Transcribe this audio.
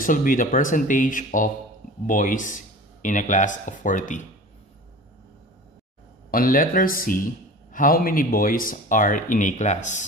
This will be the percentage of boys in a class of 40. On letter C, how many boys are in a class?